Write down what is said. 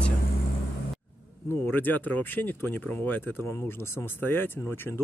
Ну, радиатор вообще никто не промывает, это вам нужно самостоятельно, очень долго.